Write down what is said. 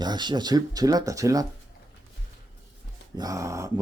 야, 씨야, 제일 낫다, 제일 낫. 야, 뭐.